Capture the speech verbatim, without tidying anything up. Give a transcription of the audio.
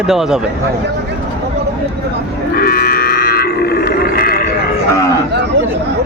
দেওয়া যাবে।